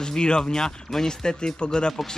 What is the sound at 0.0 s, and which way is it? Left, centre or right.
Speech, left.